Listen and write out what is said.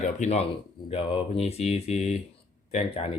เดี๋ยวพี่น้องเดี๋ยวพญซีซีแต่งจานนี้